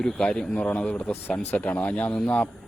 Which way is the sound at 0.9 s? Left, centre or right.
Left.